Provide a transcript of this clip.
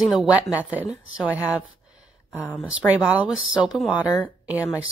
Using the wet method, so I have a spray bottle with soap and water and my